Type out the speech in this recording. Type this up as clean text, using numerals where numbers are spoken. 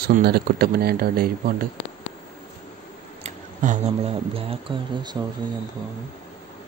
സുന്ദരക്കുട്ടപ്പനായിട്ട് അവിടെ ഇരിപ്പുണ്ട്. നമ്മൾ black colour solder ചെയ്യാൻ പോവാണ്.